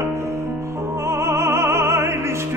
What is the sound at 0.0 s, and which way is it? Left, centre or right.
Music, right.